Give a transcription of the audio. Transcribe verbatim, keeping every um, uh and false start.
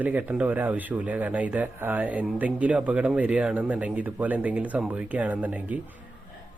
കെട്ടേണ്ട ഒരാവശ്യമില്ല. കാരണം ഇത് എന്തെങ്കിലും അപകടം വരികയാണെന്നുണ്ടെങ്കിൽ, ഇതുപോലെ എന്തെങ്കിലും സംഭവിക്കുകയാണെന്നുണ്ടെങ്കിൽ.